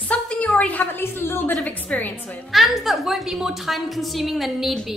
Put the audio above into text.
Something you already have at least a little bit of experience with, and that won't be more time consuming than need be.